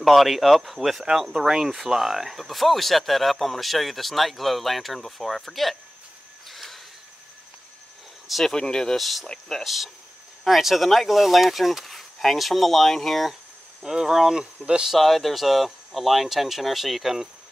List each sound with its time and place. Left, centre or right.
0.0 s speech: centre
6.5 s a sound: centre
8.3 s speech: centre
8.5 s speech: centre
10.4 s speech: centre
13.8 s speech: centre
14.4 s speech: right
14.8 s speech: centre